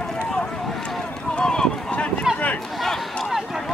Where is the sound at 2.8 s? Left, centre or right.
Centre.